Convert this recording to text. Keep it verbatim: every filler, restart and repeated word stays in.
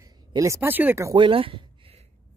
El espacio de cajuela.